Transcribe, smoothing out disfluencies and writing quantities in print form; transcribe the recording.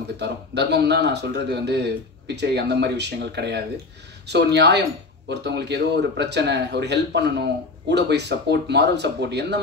நமக்கு தரும். தர்மம்னா நான் சொல்கிறது வந்து பிச்சை அந்த மாதிரி விஷயங்கள் கிடையாது. ஸோ நியாயம், ஒருத்தவங்களுக்கு ஏதோ ஒரு பிரச்சனை, ஒரு ஹெல்ப் பண்ணணும், கூட போய் support, moral support, எந்த.